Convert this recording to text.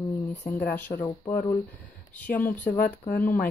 Mi se îngrașă rău părul și am observat că nu mai